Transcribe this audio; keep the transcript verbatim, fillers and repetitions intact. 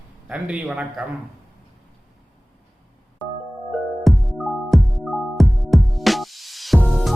நன்றி, வணக்கம்.